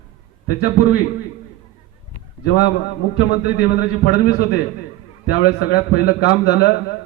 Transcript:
त्याच्यापूर्वी जेव्हा मुख्यमंत्री देवेंद्रजी फडणवीस होते त्यावेळेस सगळ्यात पहिलं काम झालं.